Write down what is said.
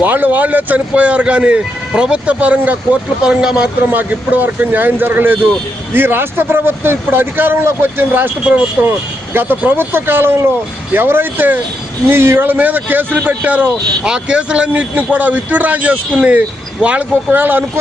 వాళ్ళు వాళ్ళే చనిపోయారు. కానీ ప్రభుత్వ పరంగా, కోర్టుల పరంగా మాత్రం మాకు ఇప్పటి వరకు న్యాయం జరగలేదు. ఈ రాష్ట్ర ప్రభుత్వం, ఇప్పుడు అధికారంలోకి వచ్చిన రాష్ట్ర ప్రభుత్వం, గత ప్రభుత్వ కాలంలో ఎవరైతే మీ వీళ్ళ మీద కేసులు పెట్టారో ఆ కేసులన్నింటినీ కూడా విత్డ్రా చేసుకుని వాళ్ళకు ఒకవేళ అనుకూల.